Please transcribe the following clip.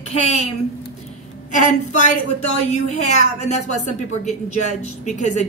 Came and fight it with all you have. And that's why some people are getting judged, because they